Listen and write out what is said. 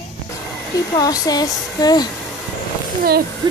Pre-process.